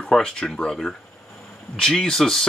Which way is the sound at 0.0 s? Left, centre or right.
Centre.